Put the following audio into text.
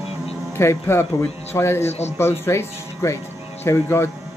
Okay, purple. We try that on both straights. Great. Okay, we got.